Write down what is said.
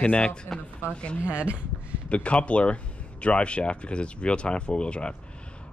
Connect in the fucking head. The coupler drive shaft because it's real-time four-wheel drive.